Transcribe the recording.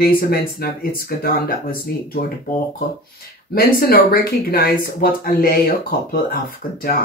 Deze mensen hebben iets gedaan dat was niet door de boeken. Mensen nou recognize wat een Leo couple heeft gedaan.